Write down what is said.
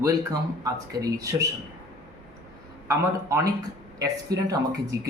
Welcome আজকের এই সেশনে। আমার অনেক অ্যাসপিরেন্ট আমাকে জিজ্ঞেস